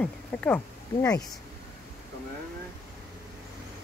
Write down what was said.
Let go. Be nice. Come in.